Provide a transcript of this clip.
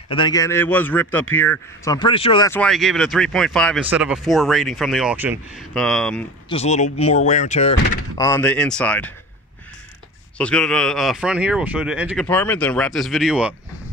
And then again, it was ripped up here. So I'm pretty sure that's why I gave it a 3.5 instead of a 4 rating from the auction. Just a little more wear and tear on the inside. So let's go to the front here. We'll show you the engine compartment, then wrap this video up.